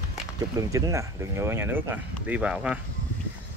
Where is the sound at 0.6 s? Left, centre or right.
Centre.